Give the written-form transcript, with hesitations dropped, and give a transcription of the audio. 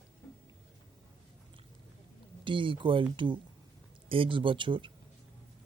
T equal to x বছর।